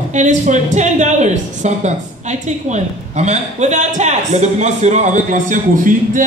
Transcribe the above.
And it's for $10. Sans taxe. I take one. Amen. Without tax. Les documents seront avec l'ancien Kofi. The